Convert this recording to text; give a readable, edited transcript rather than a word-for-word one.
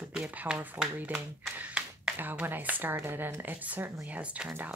Would be a powerful reading when I started, and it certainly has turned out.